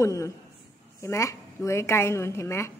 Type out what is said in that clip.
นเห็นไหมอยู่ไกลๆนู่นเห็นไหม